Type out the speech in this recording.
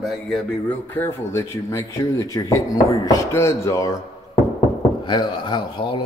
You got to be real careful that you make sure that you're hitting where your studs are, how hollow.